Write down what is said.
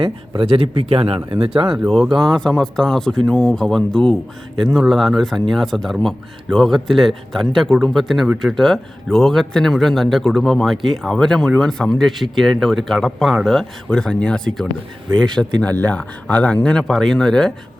പ്രചരിപ്പിക്കാനാണ്. എന്നുവെച്ചാൽ ലോകാസമസ്ത സുഖിനോ ഭവന്തു എന്നുള്ളതാണ് ഒരു സന്യാസധർമ്മം. ലോകത്തിലെ തന്റെ കുടുംബത്തിനെ വിട്ടിട്ട് ലോകത്തിനെ മുഴുവൻ തന്റെ കുടുംബമാക്കി അവരെ മുഴുവൻ സംരക്ഷിക്കേണ്ട ഒരു കടപ്പാട് ഒരു സന്യാസിക്കുണ്ട്, വേഷത്തിനല്ല. അതങ്ങനെ പറയുന്നവർ.